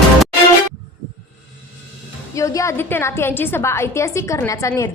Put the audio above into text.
योगी आदित्यनाथ यांची सभा ऐतिहासिक करण्याचा निर्धार.